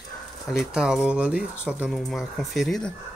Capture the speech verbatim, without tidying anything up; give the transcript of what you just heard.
Ali tá a Lola ali, só dando uma conferida.